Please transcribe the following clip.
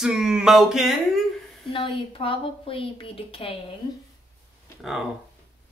Smoking? No, you'd probably be decaying. Oh.